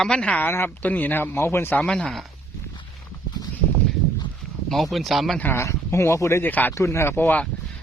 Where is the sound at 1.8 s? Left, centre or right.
Centre.